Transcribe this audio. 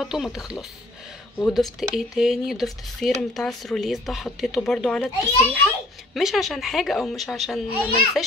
ما تخلص. وضفت إيه تاني؟ ضفت السيرم بتاع سروليس ده، حطيته برضو على التسريحه، مش عشان حاجة أو مش عشان ما انساش.